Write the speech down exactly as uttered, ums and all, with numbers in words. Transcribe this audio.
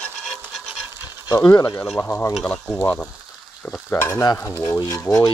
Tää on yhdellä kädellä vähän hankala kuvata. Kato, kyllä enää voi voi.